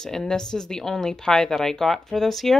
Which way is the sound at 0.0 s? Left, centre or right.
Centre.